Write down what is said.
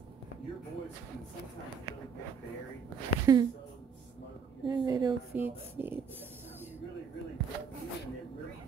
Your voice can sometimes really get buried because it's so smoky. Little feetsies. You really, really dug in and it really.